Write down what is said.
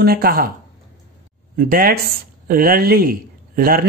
ने कहा। That's lovely. Learning.